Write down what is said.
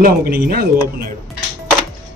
அமுக்குனீங்கன்னா அது ஓப்பன் ஆகிடும்.